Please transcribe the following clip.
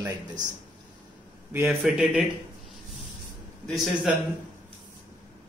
Like this. We have fitted it. This is the